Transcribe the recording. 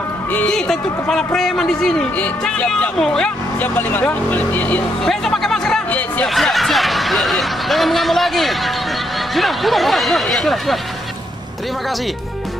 Iya. Kita itu kepala preman di sini. Iya, jangan ngamuk, ya. Siap, Panglima. Ya. Siap, Panglima. Iya, iya. Besok pakai masker, ya. Iya, siap, siap, siap. Iya, iya. Jangan mengamuk lagi. Sudah, bubar, bubar, bubar. Iya, iya. Sudah, sudah. Terima kasih.